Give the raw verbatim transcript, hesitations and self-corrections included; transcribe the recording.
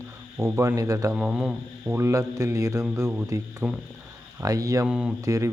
உபநிடதமும் உள்ளத்தில் இருந்து உதிக்கும். ஐயமும்.